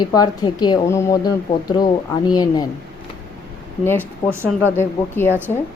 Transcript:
নেপার থেকে অনুমোদনপত্রও আনিয়ে নেন। নেক্সট কোশ্চেনটা দেখব কি আছে।